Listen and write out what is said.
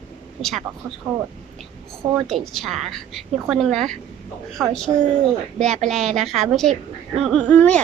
อิจฉาแบบโคตรโคตรจะอิจฉา มีคนหนึ่งนะ เขาชื่อแบลแบลนะคะ ไม่ใช่ ไม่อยาก